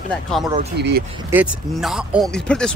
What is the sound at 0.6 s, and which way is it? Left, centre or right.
Speech, right.